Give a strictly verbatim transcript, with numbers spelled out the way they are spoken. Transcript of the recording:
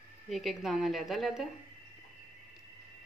एक एक दाना लैदा लैदा।